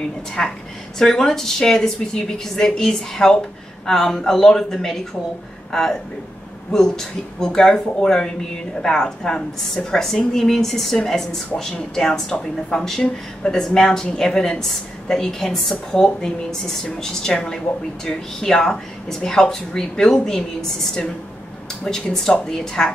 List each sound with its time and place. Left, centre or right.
0.4 s a woman's voice: centre
21.8 s a woman's voice: centre